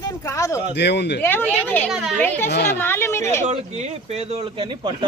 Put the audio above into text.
కాదు. దేవుంది. దేవుంది, వెంకటేశ్వర మాల్యం ఇది. పేదోళ్ళకని పట్ట.